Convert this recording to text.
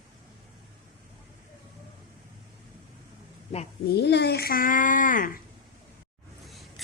แบบนี้เลยค่ะ